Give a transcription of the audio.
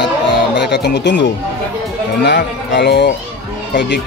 Mereka tunggu-tunggu karena kalau pergi.